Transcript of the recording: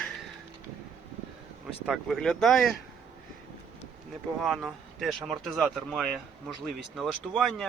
Ось так виглядає. Непогано. Теж амортизатор має можливість налаштування.